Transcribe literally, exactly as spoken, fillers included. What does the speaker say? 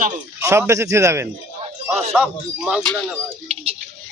সব বেঁচে থুয়ে যাবেন? সব মাল। না ভাই।